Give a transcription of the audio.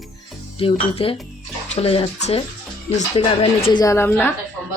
ডিউটিতে চলে যাচ্ছে। নিচ থেকে আমি নিচে গেলাম না।